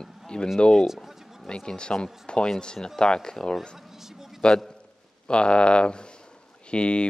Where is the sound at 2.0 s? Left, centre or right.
Left.